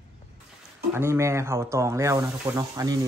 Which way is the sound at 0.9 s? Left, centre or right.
Centre.